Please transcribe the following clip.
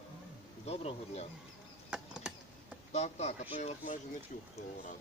Доброго дня. Так, а то я вас майже не чув того разу.